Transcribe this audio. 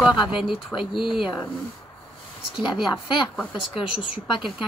Corps avait nettoyé ce qu'il avait à faire, quoi, parce que je suis pas quelqu'un.